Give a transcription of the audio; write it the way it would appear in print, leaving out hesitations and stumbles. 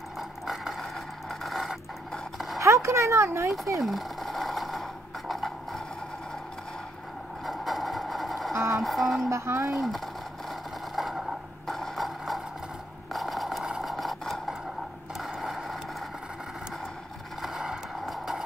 How can I not knife him? I'm falling behind.